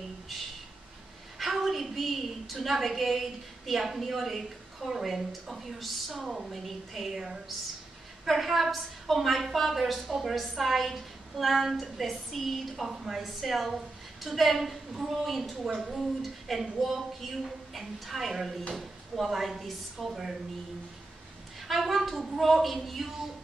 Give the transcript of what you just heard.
How would it be to navigate the amniotic current of your so many tears? Perhaps on my father's oversight, plant the seed of myself to then grow into a root and walk you entirely while I discover me. I want to grow in you.